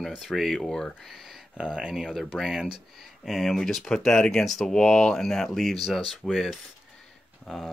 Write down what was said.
103 or any other brand. And we just put that against the wall, and that leaves us with